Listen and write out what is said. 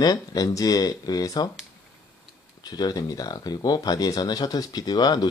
렌즈에 의해서 조절됩니다. 그리고 body에서는 셔터 스피드와.